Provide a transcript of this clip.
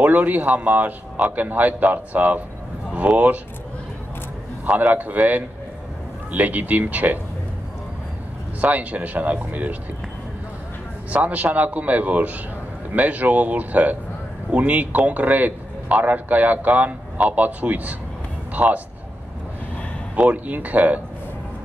Բոլորի համար ակնհայտ դարձավ, որ հանրաքվեն լեգիտիմ չէ։ Սա ինչ է նշանակում իր հերթին։ Սա նշանակում է, որ մեր ժողովուրդը ունի կոնկրետ առարկայական ապացույց, փաստ, որ ինքը